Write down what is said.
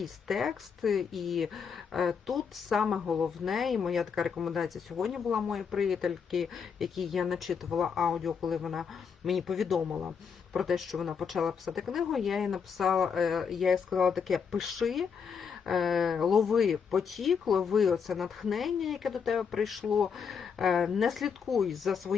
Текст, і тут саме головне, і моя така рекомендація сьогодні була моєї приятельки, якій я начитувала аудіо, коли вона мені повідомила про те, що вона почала писати книгу, я їй сказала таке: пиши, лови потік, лови оце натхнення, яке до тебе прийшло, не слідкуй за своїм.